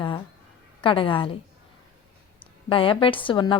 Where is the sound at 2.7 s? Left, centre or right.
Left.